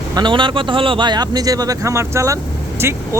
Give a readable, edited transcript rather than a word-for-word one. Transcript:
মানে ওনার কথা হলো, ভাই আপনি যেভাবে খামার চালান ঠিক।